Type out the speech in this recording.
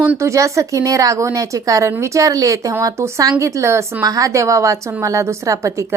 तुझ्या सखीने रागवण्याचे कारण विचारले तेव्हा तू सांगितलंस, महादेवा वाचून मला दुसरा पती.